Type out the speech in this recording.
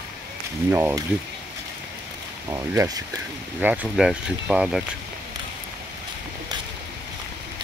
Miody. O, i deszczyk. Zaczął deszczyk padać.